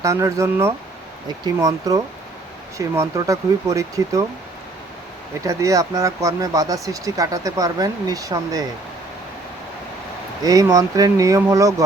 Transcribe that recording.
কাটানোর জন্য একটি মন্ত্র, সেই মন্ত্রটা খুবই পরীক্ষিত। এটা দিয়ে আপনারা কর্মে বাধা সৃষ্টি কাটাতে পারবেন নিঃসন্দেহে। এই মন্ত্রের নিয়ম হলো।